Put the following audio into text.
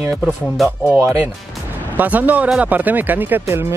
Nieve profunda o arena. Pasando ahora a la parte mecánica,